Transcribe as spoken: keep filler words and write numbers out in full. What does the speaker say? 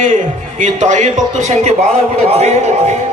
ಈ ತಾಯಿ ಭಕ್ತರ ಸಂಖ್ಯೆ ಬಹಳ ಆಗ್ಬಿಟ್ಟೈತ್ರಿ.